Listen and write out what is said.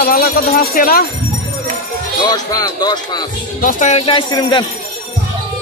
লালা কত হাসছে না? 10 5 10 5। 10 টাকার একটা আইসক্রিম দেন।